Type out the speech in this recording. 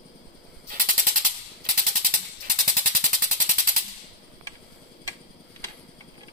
(no speech)